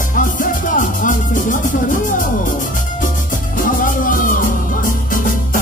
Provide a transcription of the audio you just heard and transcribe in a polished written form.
Acepta al señor Sorullo. ¡Ah, bárbaro!